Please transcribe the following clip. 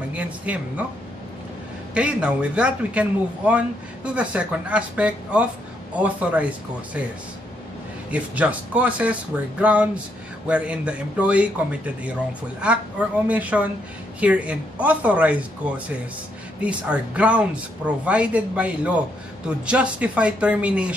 Against him, no? Okay, now with that, we can move on to the second aspect of authorized causes. If just causes were grounds wherein the employee committed a wrongful act or omission, here in authorized causes, these are grounds provided by law to justify termination.